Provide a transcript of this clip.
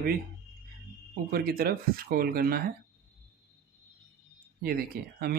अभी ऊपर की तरफ स्क्रॉल करना है। ये देखिए, हम।